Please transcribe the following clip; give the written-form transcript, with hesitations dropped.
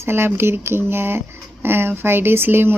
எல்லாம் எப்படி இருக்கீங்க? 5 டேஸ் லீவ்.